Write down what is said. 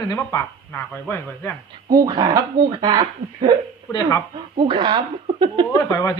นี่มาปาดหน้าข่อยบ่ให้ข่อยแซง กูขับ กูขับ ผู้ใดขับ กูขับ โอ้ย ข่อยว่า